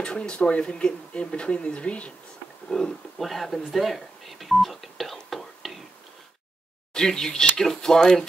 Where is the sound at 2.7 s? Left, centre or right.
Centre.